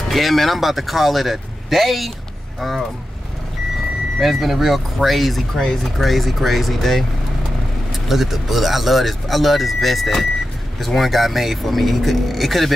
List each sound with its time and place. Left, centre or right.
0.1 s speech: centre
4.2 s speech: centre